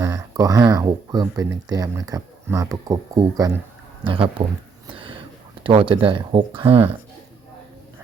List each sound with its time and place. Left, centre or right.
0.0 s speech: centre
4.9 s whispering: right
5.6 s speech: right